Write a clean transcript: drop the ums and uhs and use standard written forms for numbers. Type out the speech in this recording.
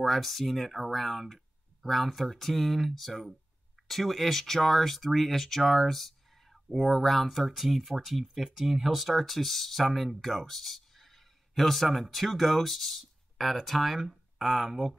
Or I've seen it around round 13, so 2-ish jars, 3-ish jars, or round 13, 14, 15. He'll start to summon ghosts. He'll summon 2 ghosts at a time. We'll